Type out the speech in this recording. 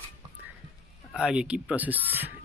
आगे की प्रोसेस।